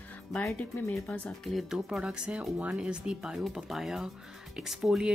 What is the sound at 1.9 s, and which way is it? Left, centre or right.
Speech, centre.